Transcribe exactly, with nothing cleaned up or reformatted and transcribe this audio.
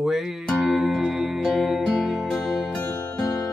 Way.